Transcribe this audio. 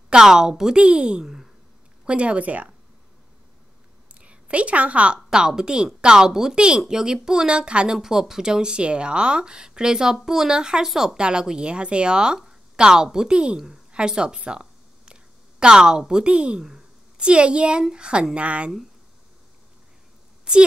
搞不定. 혼자 해보세요. 非常好，搞不定，搞不定. 여기 不는 가는 부어 부정시예요. 그래서 不는 할 수 없다라고 이해하세요. 搞不定 할 수 없어. 搞不定。戒烟很难。戒。